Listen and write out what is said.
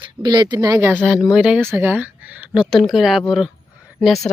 বিলাইতি নাই গাছ মইরা গেছে গা, নতুন করে আবার নেসরা।